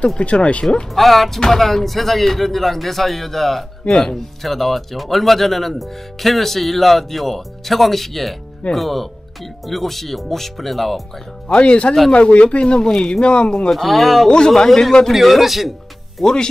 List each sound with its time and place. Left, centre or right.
0.2 s speech: left
0.9 s speech: centre
11.4 s speech: left
13.7 s speech: centre
14.3 s speech: centre
15.1 s speech: centre